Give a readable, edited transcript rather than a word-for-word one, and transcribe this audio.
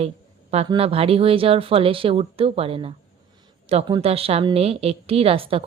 পাখনা ভারী হয়ে যাওয়ার ফলে সে উঠতেও পারে না। তখন তার সামনে একটি রাস্তা।